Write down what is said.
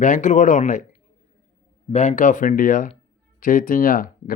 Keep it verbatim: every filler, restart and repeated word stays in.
బ్యాంకులు కూడా ఉన్నాయి. Bank of India, Chaitanya.